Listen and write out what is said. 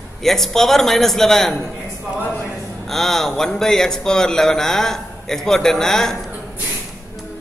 X power minus 11. 1 by x power 11, x power 10.